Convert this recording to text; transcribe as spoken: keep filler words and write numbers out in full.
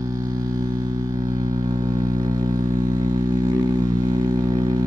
(no speech)